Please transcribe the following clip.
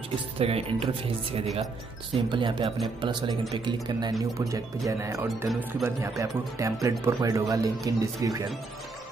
इस तरह का इंटरफेस दिखाई देगा। तो सिंपल यहाँ पे आपने प्लस वाले आइकन पे क्लिक करना है, न्यू प्रोजेक्ट पे जाना है और then उसके बाद यहाँ पे आपको टेम्पलेट प्रोवाइड होगा, link in description.